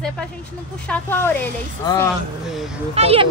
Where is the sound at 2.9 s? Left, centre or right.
Centre.